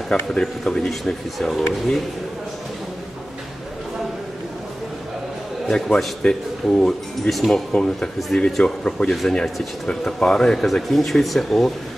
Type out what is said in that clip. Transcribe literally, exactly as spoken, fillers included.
Кафедрі патологічної фізіології. Як бачите, у вісьмох комнатах з дев'ятьох проходять заняття четверта пара, яка закінчується о